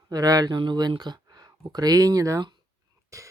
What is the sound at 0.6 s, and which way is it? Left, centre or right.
Speech, right.